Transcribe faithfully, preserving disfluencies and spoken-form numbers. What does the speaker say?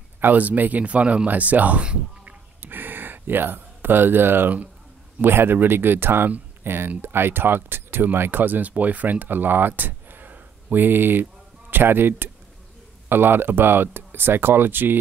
I was making fun of myself. Yeah, but uh, we had a really good time, and I talked to my cousin's boyfriend a lot. We chatted a lot about psychology.